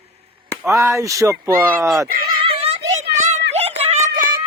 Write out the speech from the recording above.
I शपथ.